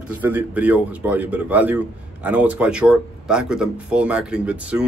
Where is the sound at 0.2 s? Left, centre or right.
Centre.